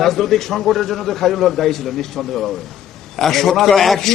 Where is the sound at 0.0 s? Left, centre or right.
Centre.